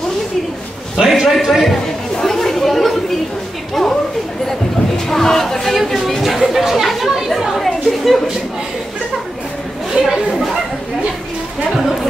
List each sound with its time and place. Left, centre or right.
0.9 s a man's voice: centre
2.1 s chatter: centre
4.5 s a sound: centre
5.9 s chatter: centre
9.9 s chatter: right